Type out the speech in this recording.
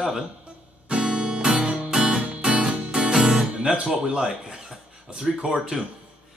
And that's what we like, a three-chord tune.